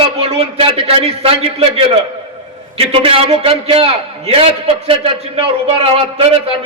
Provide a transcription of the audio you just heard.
बोलवून त्या ठिकाणी सांगितलं गेलं की तुम्ही अमुक अमक्या याच पक्षाच्या चिन्हावर उभा राहा तरच आम्ही.